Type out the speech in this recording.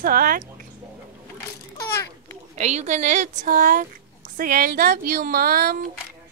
Talk? Are you gonna talk? Say I love you, Mom.